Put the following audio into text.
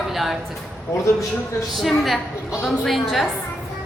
Bile artık. Orada bir şey yok ya. Şimdi odamıza ineceğiz.